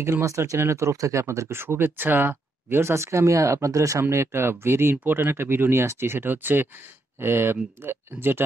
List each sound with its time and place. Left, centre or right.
0.0 s speech: right
4.0 s speech: right